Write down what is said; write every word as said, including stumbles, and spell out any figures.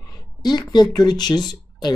İlk vektörü çiz. Evet.